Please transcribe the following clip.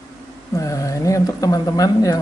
Nah, ini untuk teman-teman yang